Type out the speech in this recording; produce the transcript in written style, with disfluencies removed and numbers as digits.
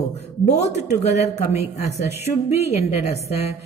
Both together coming as a should be ended as a.